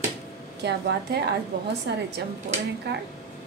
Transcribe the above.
क्या बात है, आज बहुत सारे जंप हो रहे हैं कार्ड।